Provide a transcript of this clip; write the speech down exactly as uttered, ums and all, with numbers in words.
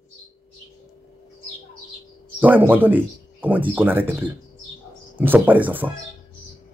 Donc à un moment donné, comment on dit qu'on arrête un peu? Nous ne sommes pas des enfants.